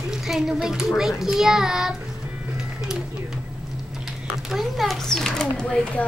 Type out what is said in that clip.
Time to wakey wakey up. Thank you. When Max is gonna wake up?